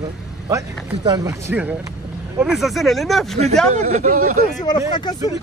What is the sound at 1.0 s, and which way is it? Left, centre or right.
Speech, centre.